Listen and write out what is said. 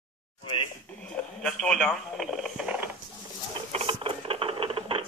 Just hold on.